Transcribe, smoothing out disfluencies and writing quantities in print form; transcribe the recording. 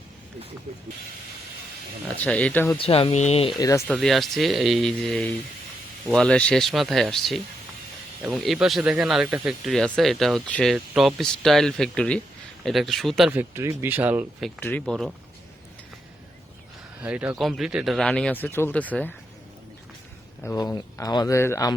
আচ্ছা, এটা হচ্ছে আমি এই রাস্তা দিয়ে আসছি, এই যে এই ওয়ালের শেষ মাথায় আসছি। এবং এই পাশে দেখেন আরেকটা ফ্যাক্টরি আছে, এটা হচ্ছে top style factory. এটা একটা সুতার ফ্যাক্টরি, বিশাল ফ্যাক্টরি, বড়। এটা কমপ্লিট, এটা রানিং আছে, চলতেছে। এবং আমাদের।